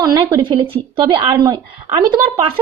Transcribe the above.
অন্যায় করে ফেলেছি, তবে আর নয়। আমি তোমার পাশে।